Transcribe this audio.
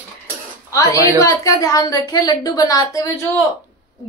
और एक बात का ध्यान रखें, लड्डू बनाते हुए जो।